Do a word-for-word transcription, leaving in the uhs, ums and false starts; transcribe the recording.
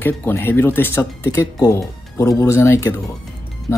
結構ね、ヘビロテしちゃって結構ボロボロじゃないけど、な